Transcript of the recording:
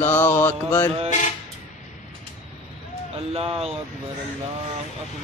अल्लाहु अकबर। अल्लाहु अकबर, अल्लाहु अकबर।